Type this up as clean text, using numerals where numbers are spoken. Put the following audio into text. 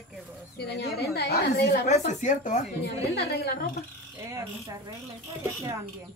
Sí, doña Brenda, ella arregla ropa. Es cierto, ¿ah? Doña Brenda arregla ropa. Ella los arregla y todo, ya quedan bien.